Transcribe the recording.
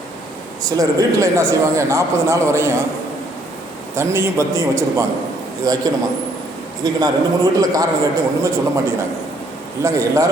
சிலர் வீட்டில் என்ன செய்வாங்க, 40 நாள் வரையும் தண்ணியும் பத்தியும் வச்சுருப்பாங்க. இது வைக்கணுமா? இதுக்கு நான் 2-3 வீட்டில் காரணம் கேட்டு ஒன்றுமே சொல்ல மாட்டேங்கிறாங்க. இல்லைங்க, எல்லாரும்.